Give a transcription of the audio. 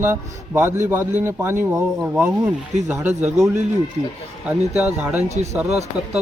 बादली बादलीने पाणी वाहून ती झाडं जगवलेली होती आणि त्या झाडांची सर्रास कत्तल.